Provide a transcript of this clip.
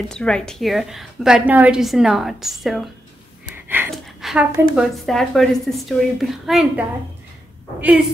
It's right here, but now it is not. So what happened was that, what is the story behind that is